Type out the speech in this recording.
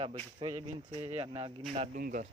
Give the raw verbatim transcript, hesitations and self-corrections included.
આ બધું સોયાબીન છે અને આ ગિરનાર ડુંગર.